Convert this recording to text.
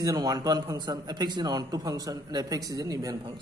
Is an one-to-one function, fx is an onto function, and fx is an even function.